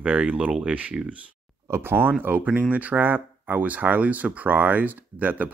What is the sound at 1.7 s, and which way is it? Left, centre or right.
Speech, right.